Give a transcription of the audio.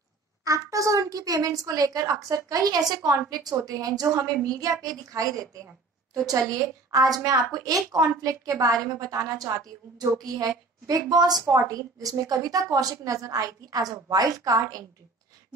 Actors और उनकी payments को लेकर अक्सर कई ऐसे कॉन्फ्लिक्ट्स होते हैं जो हमें मीडिया पे दिखाई देते हैं। तो चलिए आज मैं आपको एक कॉन्फ्लिक्ट के बारे में बताना चाहती हूँ जो कि है बिग बॉस 14, जिसमें कविता कौशिक नजर आई थी as a wild card entry.